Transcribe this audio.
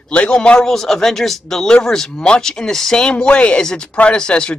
LEGO Marvel's Avengers delivers much in the same way as its predecessor.